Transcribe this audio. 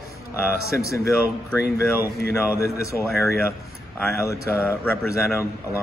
Simpsonville, Greenville, you know, this whole area. I look to represent them along.